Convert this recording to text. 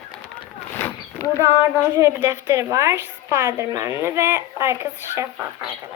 Burada Arda'nın şöyle bir defteri var. Spiderman'li ve arkası şeffaf arkadaşlar.